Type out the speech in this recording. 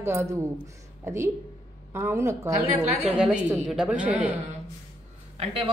కాదు అది. అవునక్క, ఇక్కడ తెలుస్తుంది డబుల్ షేడే. అంటే.